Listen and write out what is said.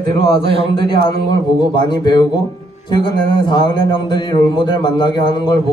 들어와서 형들이 하는 걸 보고 많이 배우고 최근에는 4학년 형들이 롤모델 만나게 하는 걸 보고.